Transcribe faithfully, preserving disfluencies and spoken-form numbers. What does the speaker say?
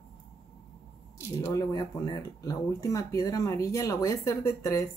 Y luego le voy a poner la última piedra amarilla. La voy a hacer de tres.